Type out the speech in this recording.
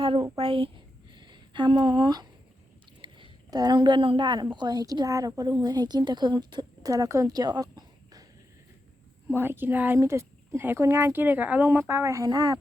าลูกไป หาหมอ แต่น้องเดือนน้องด้าน่ะบ่ค่อยให้กินหลายดอกปะลุงเลยให้กินแต่เครื่องเทื่อละเครื่องจอก บ่ให้กินหลายมีแต่ให้คนงานกินเลยก็เอาลงมาปะไว้ให้หน้า